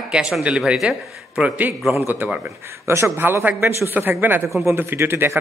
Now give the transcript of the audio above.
Cash on ডেলিভারিতে প্রোডাক্টটি গ্রহণ করতে পারবেন। দর্শক ভালো থাকবেন, সুস্থ থাকবেন। এতক্ষণ পর্যন্ত ভিডিওটি দেখার